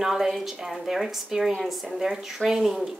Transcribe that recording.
Knowledge and their experience and their training.